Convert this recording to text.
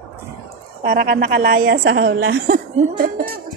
Para ka nakalaya sa hawla.